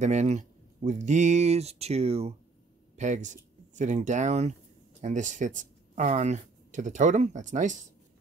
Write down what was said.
Them in with these two pegs fitting down, and this fits on to the totem. That's nice.